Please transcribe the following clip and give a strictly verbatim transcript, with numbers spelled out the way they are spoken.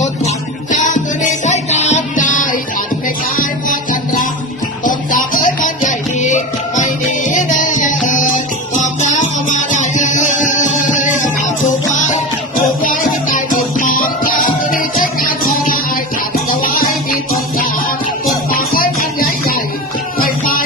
ต้นสักช้างตัวนี้ใช้การได้ฉันไม่ขายเพราะฉันรักต้นสักเอ้ยมันใหญ่ดีไม่ดีแน่เออบอกแล้วเอามาได้เอ้ยเอามาปลูกไว้ปลูกไว้ที่ใต้ต้นสามช้างตัวนี้ใช้การพอได้ฉันจะไว้ที่ต้นสามต้นสามเอ้ยมันใหญ่ใหญ่ไม่ไป